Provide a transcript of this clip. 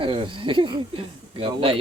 เกือบได้